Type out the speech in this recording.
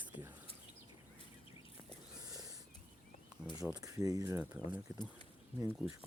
Rzodkwie i rzepy, ale jakie tu miękuśko.